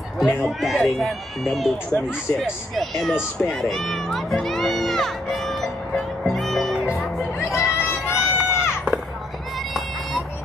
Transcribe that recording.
Now batting number 26, Emma Spadding.